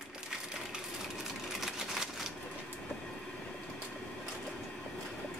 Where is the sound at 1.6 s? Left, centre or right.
Centre.